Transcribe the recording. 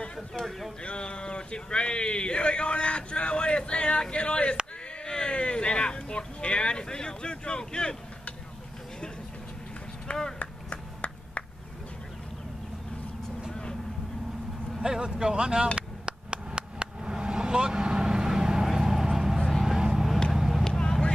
Go, Chief Ray. Here we go now, Trey. What do you say, now, kid? What do you say? Say that for kid. Say your turn, kid. Hey, let's go, huh now? Look.